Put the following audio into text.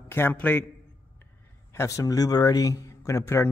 Cam plate, have some lube already. Gonna put our